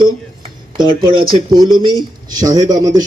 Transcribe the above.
তারপর আছে পৌলমী সাহেব আমাদের।